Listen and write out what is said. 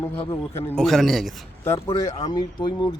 কোনোভাবে ওখানে নিয়ে গেছে। তারপরে আমি তৈমুর।